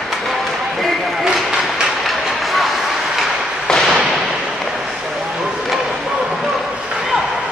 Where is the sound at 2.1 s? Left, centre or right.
Centre.